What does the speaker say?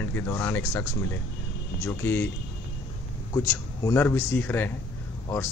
के दौरान एक शख्स मिले जो कि कुछ हुनर भी सीख रहे हैं और।